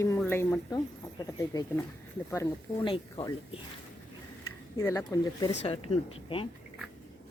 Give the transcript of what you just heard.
முல்லை மட்டும் அக்கட்டத்தை வைக்கணும். இந்த பாருங்கள் பூனைக்காளி, இதெல்லாம் கொஞ்சம் பெருசாகட்டுன்னு விட்டுருக்கேன்.